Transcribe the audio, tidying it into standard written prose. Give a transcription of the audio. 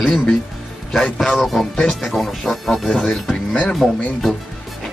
El INVI, que ha estado conteste con nosotros desde el primer momento.